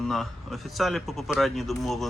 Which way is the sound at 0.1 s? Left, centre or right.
Centre.